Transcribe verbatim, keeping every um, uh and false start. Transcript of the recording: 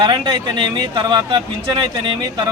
Current అయితేనేమి, తర్వాత pension అయితేనేమి, తర్వాత.